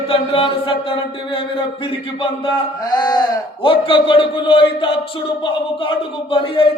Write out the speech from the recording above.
తండ్రాలు సత్తనంటే వేమిరా పిరికి పంద. ఒక్క కొడుకు లోహితాక్షుడు పాము కాటుకు బలి.